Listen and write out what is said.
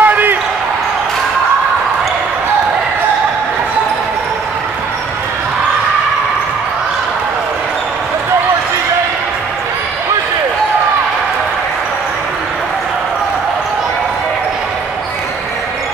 Let's go work, CJ. Push it.